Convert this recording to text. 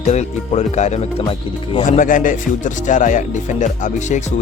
ട്വിറ്ററിൽ ഇപ്പോൾ ഒരു കാര്യം വ്യക്തമാക്കിയിരിക്കുകയാണ്. Mohan ബഗാന്റെ future സ്റ്റാറായ defender Abhishek.